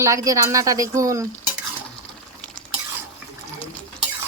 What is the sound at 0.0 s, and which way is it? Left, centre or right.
Speech, centre.